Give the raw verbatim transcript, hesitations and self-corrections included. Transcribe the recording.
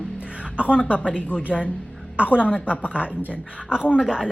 Ako ang nagpapaligo dyan. Ako lang ang nagpapakain dyan. Ako ang nag-aalaga.